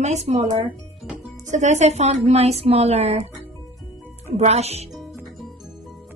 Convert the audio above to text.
My smaller. So guys, I found my smaller brush.